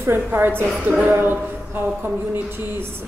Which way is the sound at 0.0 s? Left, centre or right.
Right.